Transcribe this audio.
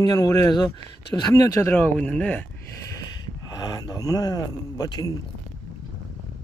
작년 올해에서 지금 3년차 들어가고 있는데, 아, 너무나 멋진.